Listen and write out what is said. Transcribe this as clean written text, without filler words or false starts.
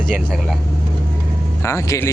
Gel सगळा. हा केली.